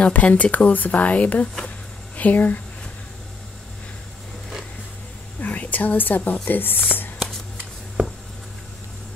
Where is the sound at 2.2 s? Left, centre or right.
Left.